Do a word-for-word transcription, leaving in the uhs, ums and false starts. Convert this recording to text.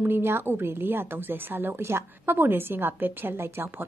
ဏီများဥပဒေလေးရာ့သုံးဆယ်စာလုံးအရမှတ်ပုံတင်စာရင်းကပယ်ဖျက်လိုက်ကြောင်းဖော်